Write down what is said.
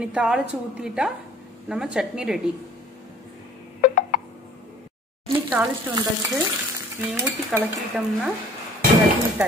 தாளித்து ஊற்றிட்டா நம்ம சட்னி ரெடி. சட்னி தாளிச்சிட்டு வந்தாச்சு. நீ ஊற்றி கலக்கிட்டோம்னா சட்னி.